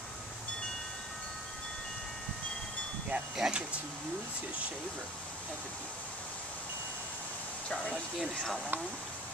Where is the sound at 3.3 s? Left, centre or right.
Centre.